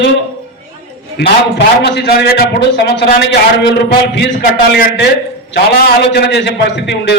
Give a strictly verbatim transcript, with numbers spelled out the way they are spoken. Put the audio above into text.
నాకు ఫార్మసీ చదివేటప్పుడు సంవత్సరానికి ఆరు వేల రూపాయలు ఫీజు కట్టాలి అంటే చాలా ఆలోచన చేసే పరిస్థితి ఉండేది.